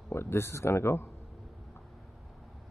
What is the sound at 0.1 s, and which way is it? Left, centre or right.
Speech, left.